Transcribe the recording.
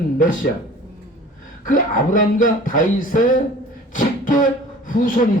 메시아. 그 아브라함과 다윗의 직계 후손이.